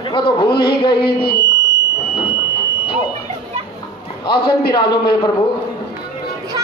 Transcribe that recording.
मैं तो भूल ही गई थी। आसन विराजो मेरे प्रभु।